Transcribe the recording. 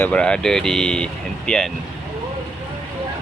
Berada di hentian.